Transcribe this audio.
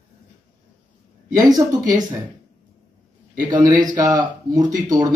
यही सब तो केस है। एक अंग्रेज का मूर्ति तोड़ने।